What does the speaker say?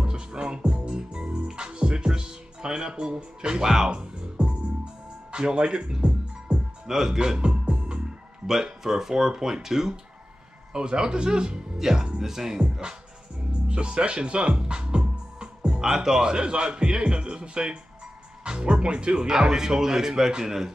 It's a strong citrus pineapple taste. Wow. You don't like it? That was good. But for a 4.2? Oh, is that what this is? Yeah, this ain't. It's a Sessions, huh? I thought. It says IPA, it doesn't say 4.2. Yeah, I was totally expecting a